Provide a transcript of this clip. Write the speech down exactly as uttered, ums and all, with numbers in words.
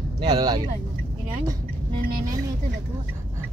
Ini ada lagi. Ini aja. Nenek-nenek itu udah tua.